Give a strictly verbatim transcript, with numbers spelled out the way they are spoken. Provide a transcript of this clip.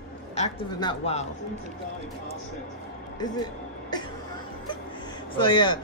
Active is not wow. Is it? So yeah.